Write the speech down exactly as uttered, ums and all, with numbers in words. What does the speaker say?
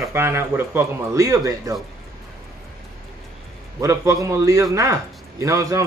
To find out where the fuck I'm gonna live at though. Where the fuck I'm gonna live now? You know what I'm saying?